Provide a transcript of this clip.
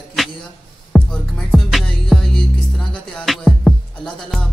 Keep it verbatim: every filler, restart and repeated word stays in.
कीजिएगा और कमेंट्स में बताइएगा ये किस तरह का तैयार हुआ है। अल्लाह ताला।